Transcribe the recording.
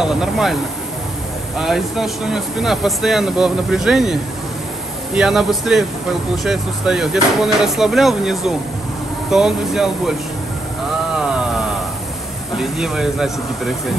Нормально. А из-за того, что у него спина постоянно была в напряжении, и она быстрее, получается, устает. Если бы он ее расслаблял внизу, то он бы взял больше. А, ленивые, значит, гиперэкстензия.